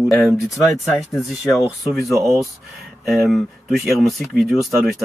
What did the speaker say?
Die zwei zeichnen sich ja auch sowieso aus durch ihre Musikvideos, dadurch,